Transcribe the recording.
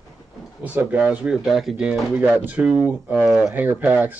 What's up, guys? We are back again. We got two hanger packs.